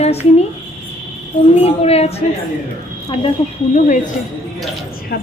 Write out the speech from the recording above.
আসেনি, অমনি পড়ে আছে। আর দেখো ফুলও হয়েছে।